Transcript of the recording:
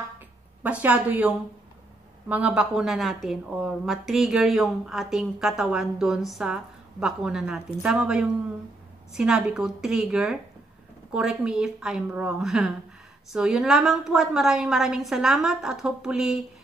Masyado yung mga bakuna natin or matrigger yung ating katawan doon sa bakuna natin. Tama ba yung sinabi ko, trigger? Correct me if I'm wrong. So, yun lamang po at maraming maraming salamat at hopefully